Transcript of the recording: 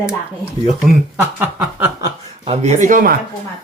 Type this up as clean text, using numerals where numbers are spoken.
Lalaki. Yun. Ang bihira. Ikaw, ma.